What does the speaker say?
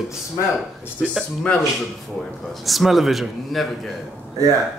Smell. It's the smell of the before in person. Smell-o-vision. You never get it. Yeah.